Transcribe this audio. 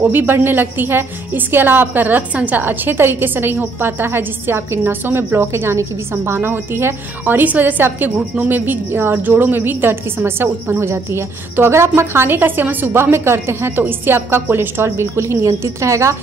वो भी बढ़ने लगती है। इसके अलावा आपका रक्त संचार अच्छे तरीके से नहीं हो पाता है, जिससे आपके नसों में ब्लॉकेज आने की भी संभावना होती है और इस वजह से आपके घुटनों में भी और जोड़ों में भी दर्द की समस्या उत्पन्न हो जाती है। तो अगर आप मखाने का सेवन सुबह में करते हैं तो इससे आपका कोलेस्ट्रॉल बिल्कुल ही नियंत्रित रहेगा।